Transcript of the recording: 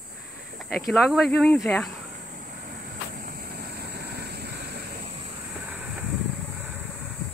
É que logo vai vir o inverno.